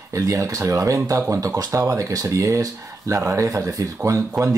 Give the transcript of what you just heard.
El día en el que salió a la venta, cuánto costaba, de qué serie es, la rareza, es decir, cuán